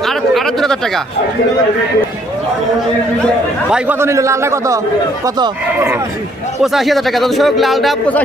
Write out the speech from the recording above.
78,000 টাকা। ভাই কত নিল লালটা? কত? কত? 85,000 টাকা। দর্শক লালটা 85।